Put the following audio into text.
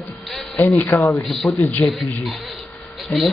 Any color we can put is JPG. And